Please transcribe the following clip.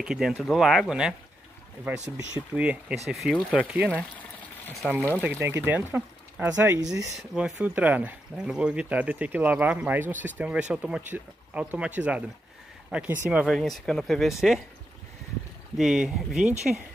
Aqui dentro do lago, né? Vai substituir esse filtro aqui, né? Essa manta que tem aqui dentro, as raízes vão filtrar, né? Eu não vou evitar de ter que lavar mais, um sistema vai ser automatizado, né? Aqui em cima vai vir esse cano PVC de 20.